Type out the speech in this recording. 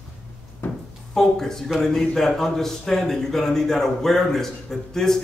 Focus. You're going to need that understanding. You're going to need that awareness that this